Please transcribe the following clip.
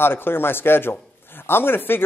How to clear my schedule. I'm going to figure